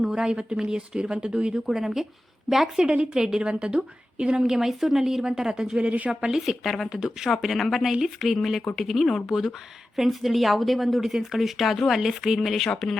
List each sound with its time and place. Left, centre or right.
0.0 s a woman's voice: centre
4.5 s speech: centre
6.6 s speech: centre
6.9 s speech: centre
12.4 s speech: centre